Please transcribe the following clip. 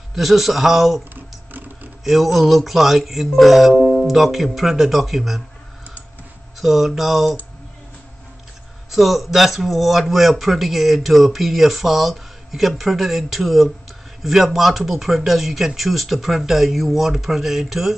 This is how it will look like in the printed document. So that's one way of printing it into a PDF file. You can print it into if you have multiple printers, you can choose the printer you want to print it into.